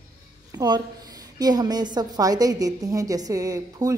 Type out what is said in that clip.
और ये हमें सब फ़ायदा ही देते हैं। जैसे फूल।